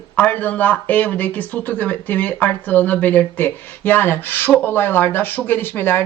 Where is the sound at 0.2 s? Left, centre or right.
Left.